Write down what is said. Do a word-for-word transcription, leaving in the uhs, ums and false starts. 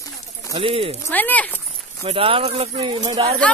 हली मैने। मैं डार लग मैं डार।